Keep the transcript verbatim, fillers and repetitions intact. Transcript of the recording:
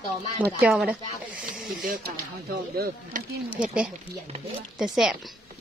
หมดจอมาเด้อ กินเด้อข้าวห้องทองเด้อ เผ็ดเด้ แต่แซ่บ.